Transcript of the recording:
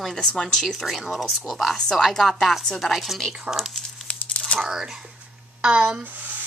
This 1, 2, 3 in the little school bus. So I got that so that I can make her card.